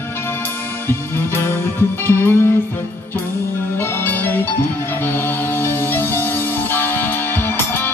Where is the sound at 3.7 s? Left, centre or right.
Left.